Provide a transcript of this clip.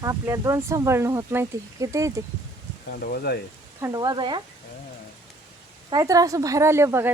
आपल्या दोन सांभाळणं होत नाही ते. किती येते? खांडवा आहे. खंडवा जाया. काय तर असं बाहेर आले बघाय.